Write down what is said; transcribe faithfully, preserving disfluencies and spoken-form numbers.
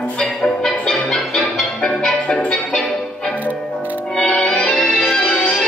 (no speech)